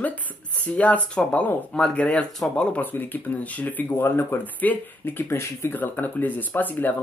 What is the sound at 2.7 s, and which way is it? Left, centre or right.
Speech, left.